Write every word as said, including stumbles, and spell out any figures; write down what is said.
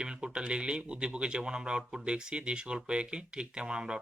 কোডটা লিখলেই উদ্দীপকে যেমন আমরা আউটপুট দেখছি দৃশ্যকল্প একে, ঠিক তেমন আমরা।